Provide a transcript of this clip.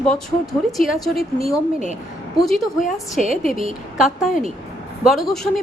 বছর ধরে চিরাচরিত নিয়ম মেনে পূজিত হয়ে আসছে দেবী কাত্যায়নী। বড়গোস্বামী।